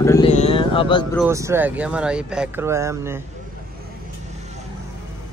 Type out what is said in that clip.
ले हैं। अब बस ब्रोस्ट रह गया हमारा, ये पैक करवाया हमने।